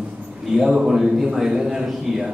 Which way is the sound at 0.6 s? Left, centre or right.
Centre.